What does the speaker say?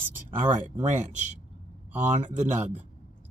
All right, ranch on the nug.